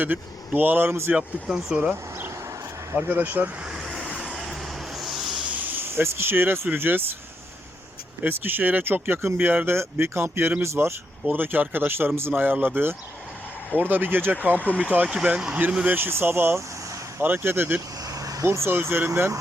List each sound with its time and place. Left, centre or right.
0.0 s speech: right
1.1 s speech: centre
2.9 s speech: right
3.7 s vehicle: centre
4.9 s a sound: centre
5.4 s speech: right
8.2 s speech: right
11.3 s speech: right
12.3 s speech: right
15.9 s speech: right
18.0 s vehicle: right
18.4 s speech: right